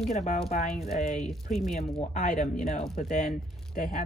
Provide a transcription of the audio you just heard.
Thinking about buying a premium item, but then they have.